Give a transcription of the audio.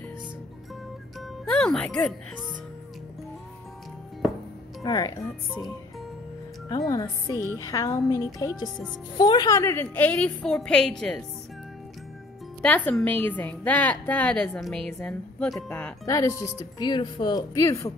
Oh my goodness. All right, let's see. I want to see how many pages this is. 484 pages. That's amazing. That is amazing. Look at that. That is just a beautiful, beautiful.